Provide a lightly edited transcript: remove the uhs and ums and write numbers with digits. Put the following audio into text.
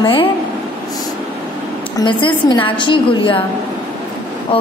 है मिसेस मीनाक्षी गुलिया।